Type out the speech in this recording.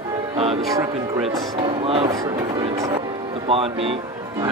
The shrimp and grits, love shrimp and grits. The banh mi.